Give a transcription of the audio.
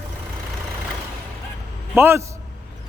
Bas.